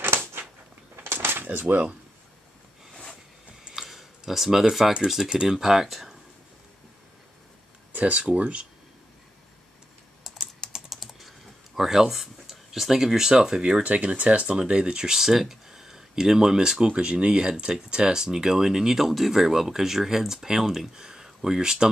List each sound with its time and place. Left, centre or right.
0.0 s a sound: right
0.9 s a sound: right
1.5 s speech: right
3.7 s a sound: centre
5.0 s speech: centre
8.0 s speech: right
10.9 s speech: centre; by 14.6 s right
14.6 s speech: right
16.9 s speech: right